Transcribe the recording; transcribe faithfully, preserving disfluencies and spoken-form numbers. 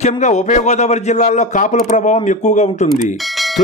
ముఖ్యంగా ఉభయ గోదావరి జిల్లాల్లో కాపుల ప్రభావం ఎక్కువగా ఉంటుంది.